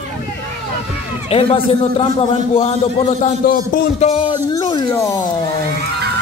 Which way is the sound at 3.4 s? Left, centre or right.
Left.